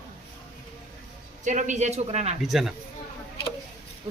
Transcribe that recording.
ચલો, બીજા છોકરાના. બીજાના.